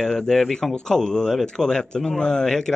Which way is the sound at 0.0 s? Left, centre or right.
Centre.